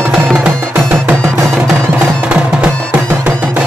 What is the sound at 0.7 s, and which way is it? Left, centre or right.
Music, right.